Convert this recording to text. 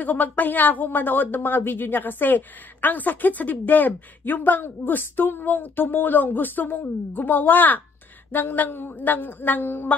Ko magpahinga ako manood ng mga video niya kasi ang sakit sa dibdib. Yung bang gusto mong tumulong, gusto mong gumawa ng